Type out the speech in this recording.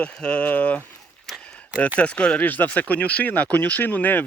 Це, скоріш за все, конюшина. Конюшину не